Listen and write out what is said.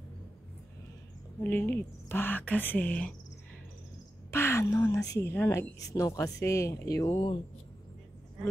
Maliliit pa kasi. Paano nasira? Nag-snow kasi. Ayun.